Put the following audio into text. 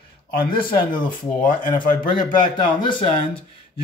on this end of the floor. And if I bring it back down this end,